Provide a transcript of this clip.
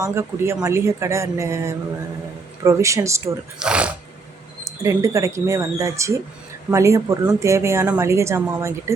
வாங்கக்கூடிய மளிகை கடை and provision store ரெண்டு கடைக்குமே வந்தாச்சு. மளிகை பொருளும் தேவையான மளிகை ஜாமான் வாங்கிட்டு.